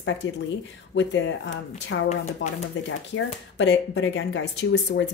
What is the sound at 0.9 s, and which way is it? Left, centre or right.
Speech, left.